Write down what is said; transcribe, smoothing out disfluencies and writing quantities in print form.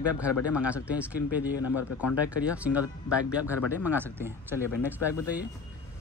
भी आप घर बैठे मंगा सकते हैं। स्क्रीन पे दिए नंबर पर कॉन्टैक्ट करिए, आप सिंगल बैग भी आप घर बैठे मंगा सकते हैं। चलिए भाई नेक्स्ट बैग बताइए।